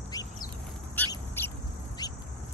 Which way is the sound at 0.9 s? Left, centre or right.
Centre.